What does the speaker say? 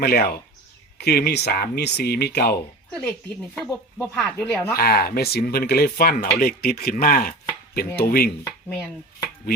มาแล้ว คือมีสามมีสี่มีเก้า คือเลขติดนี่คือบ่พลาดอยู่แล้วเนาะ แม่สินเพิ่นก็เลยฟันเอาเลขติดขึ้นมา เป็นตัววิ่ง แมน